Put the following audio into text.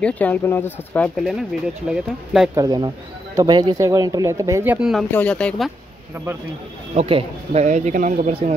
Channel पर नया तो सब्सक्राइब कर लेना, वीडियो अच्छी लगे तो लाइक कर देना। तो भैया जी से एक बार इंटरव्यू लेते हैं। भैया जी अपना नाम क्या हो जाता है एक बार? गब्बर सिंह। ओके, भैया जी का नाम गब्बर सिंह।